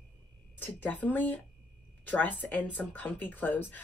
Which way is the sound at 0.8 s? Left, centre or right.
Left.